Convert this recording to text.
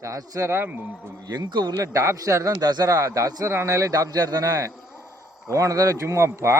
தசரா எங்கள் ஊரில் top star தான் தசரா. தசரானாலே டாப் ஸ்டார் தானே. போன தடவை சும்மா.